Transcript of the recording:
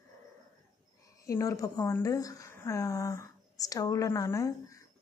இன்னொரு பக்கம் வந்து ஸ்டவ்வில் நான்.